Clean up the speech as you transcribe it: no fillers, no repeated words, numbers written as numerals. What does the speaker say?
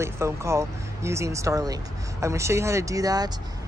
Phone call using Starlink. I'm going to show you how to do that.